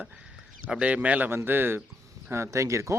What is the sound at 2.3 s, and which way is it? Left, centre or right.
Speech, right.